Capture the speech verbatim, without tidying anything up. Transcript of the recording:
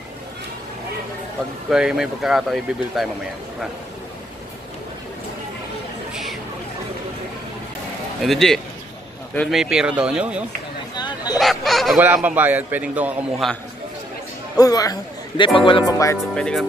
Pag may pagkakataon, ibibili tayo mamaya. Ha? Ito, G. Doon may pera doon yun, yun. Pag wala kang pambayad, pwedeng doon ka kumuha. Uy, hindi, pag walang pambayad, pwede kang